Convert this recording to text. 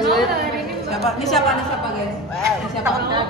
Siapa? Ini siapa? Ini siapa, guys? Ini siapa?